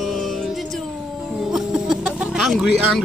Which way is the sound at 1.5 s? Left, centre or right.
Centre.